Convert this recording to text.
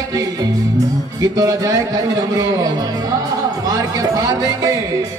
कि तोरा जाए खातिर हमरो मार के फाड़ देंगे।